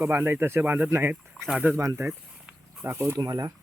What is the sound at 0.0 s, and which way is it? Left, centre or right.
Speech, right.